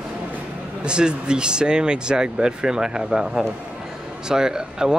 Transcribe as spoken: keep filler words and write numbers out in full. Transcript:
This is the same exact bed frame I have at home. So I, I want.